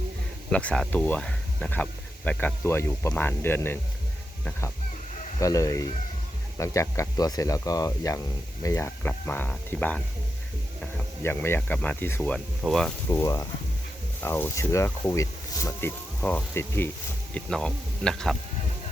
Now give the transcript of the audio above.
รักษาตัวนะครับ ไปกักตัวอยู่ประมาณเดือนหนึ่ง นะครับ ก็เลย หลังจากกักตัวเสร็จแล้วก็ยังไม่อยากกลับมาที่บ้าน นะครับ ยังไม่อยากกลับมาที่สวน เพราะว่ากลัว เอาเชื้อโควิดมาติดพ่อติดพี่ติดน้องนะครับ